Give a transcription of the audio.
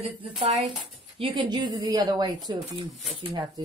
The side. You can do it the other way too if you have to.